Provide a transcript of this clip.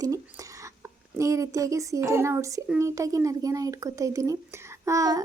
ಈ ರೀತಿಯಾಗಿ ಸೀರೆನ ಉಡಿಸಿ ನೀಟಾಗಿ ನೆರಿಗೆನ ಇಟ್ಕೋತಾ ಇದ್ದೀನಿ.